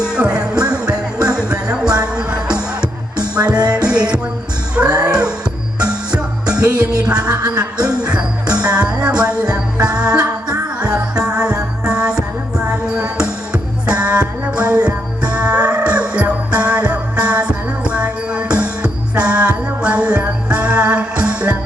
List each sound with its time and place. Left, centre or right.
0.0 s music: centre
4.9 s music: right
5.8 s music: centre
13.1 s music: centre